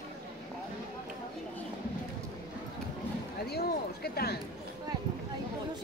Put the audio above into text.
Adiós, que tal? Bueno, aí.